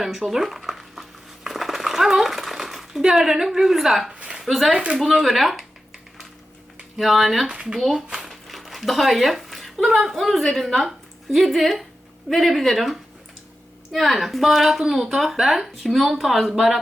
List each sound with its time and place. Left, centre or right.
0.0 s speech: centre
1.5 s a sound: centre
4.1 s a sound: centre
4.4 s a woman's voice: centre
6.9 s a woman's voice: centre
7.4 s a woman's voice: centre